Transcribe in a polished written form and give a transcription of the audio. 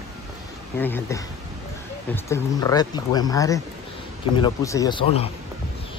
Miren, gente, este es un reto, hijo de madre, que me lo puse yo solo.